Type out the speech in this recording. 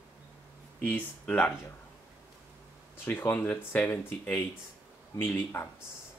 is larger, 378 milliamps.